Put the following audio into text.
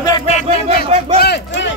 Back, back, back, back, back, back.